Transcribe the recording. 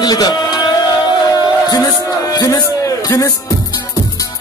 Guinness, Guinness, Guinness.